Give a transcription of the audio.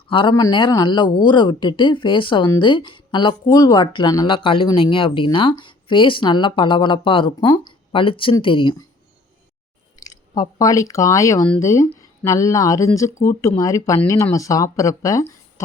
அரை மணி நேரம் நல்லா ஊற விட்டுட்டு ஃபேஸை வந்து நல்லா கூல் வாட்டரில் நல்லா கழுவுனீங்க அப்படின்னா ஃபேஸ் நல்லா பளபளப்பாக இருக்கும், பளிச்சுன்னு தெரியும். பப்பாளி காயை வந்து நல்லா அரிஞ்சு கூட்டு மாதிரி பண்ணி நம்ம சாப்பிட்றப்ப.